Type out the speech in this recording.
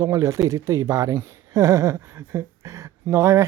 ลงมาเหลือ 44 บาทเอง น้อยไหม